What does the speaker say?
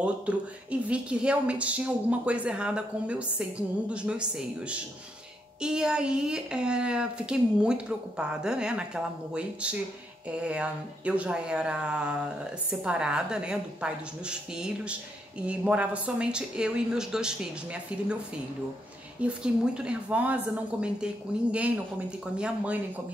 Outro e vi que realmente tinha alguma coisa errada com o meu seio, com um dos meus seios. E aí fiquei muito preocupada, né, naquela noite. Eu já era separada, né, do pai dos meus filhos e morava somente eu e meus dois filhos, minha filha e meu filho. E eu fiquei muito nervosa, não comentei com ninguém, não comentei com a minha mãe, nem com a minha